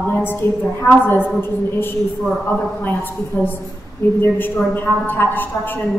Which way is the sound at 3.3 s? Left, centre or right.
Left.